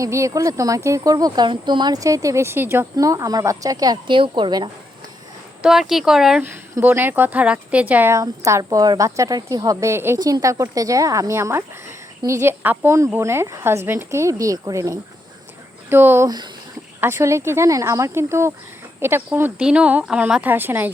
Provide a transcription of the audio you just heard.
বিয়ে করলে তোমাকেই করব, কারণ তোমার চাইতে বেশি যত্ন আমার বাচ্চাকে আর কেউ করবে না। তো আর কি করার, বোনের কথা রাখতে যায়, তারপর বাচ্চাটার কি হবে এই চিন্তা করতে যায় আমি আমার নিজে আপন বোনের হাজব্যান্ডকেই বিয়ে করে নিই। তো আসলে কি জানেন, আমার কিন্তু এটা কোনো দিনও আমার মাথায় আসে নাই।